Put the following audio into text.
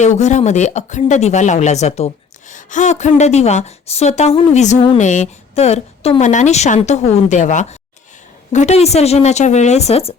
देवघरामध्ये अखंड दिवा लावला जातो. हा अखंड दिवा स्वतःहून विझवू नये, तर तो मनाने शांत होऊन द्यावा. घटविसर्जनाच्या वेळेसच.